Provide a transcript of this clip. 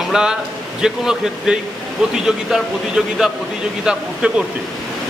আমরা যে কোনো ক্ষেত্রেই প্রতিযোগিতার প্রতিযোগিতা প্রতিযোগিতা করতে করতে।